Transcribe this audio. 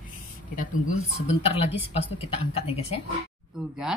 Kita tunggu sebentar lagi, lepas tu kita angkat ya guys ya. Tuh guys.